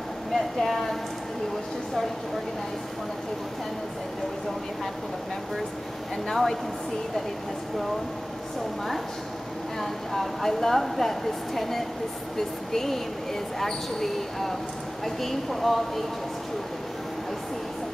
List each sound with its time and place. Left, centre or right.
0.3 s speech: centre
6.2 s speech: centre
9.8 s speech: centre